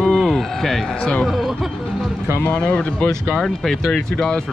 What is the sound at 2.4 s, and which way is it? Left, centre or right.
Speech, left.